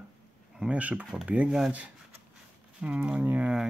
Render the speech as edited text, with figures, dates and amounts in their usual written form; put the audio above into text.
Umie szybko biegać. No nie,